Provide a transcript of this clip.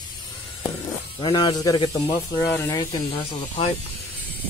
Right now I just gotta get the muffler out and everything, the rest of the pipe.